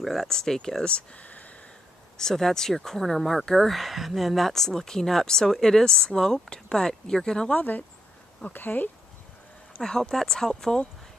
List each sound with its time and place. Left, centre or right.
0.0 s speech: centre
0.9 s speech: left
2.1 s speech: centre
7.5 s speech: left
9.8 s speech: centre